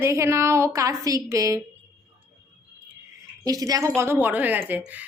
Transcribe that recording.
দেখে নাও, ও কাজ শিখবে। মিষ্টি দেখো কত বড় হয়ে গেছে।